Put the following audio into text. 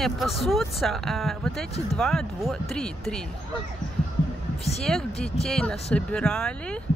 Пасутся, а вот эти два, три. Всех детей насобирали.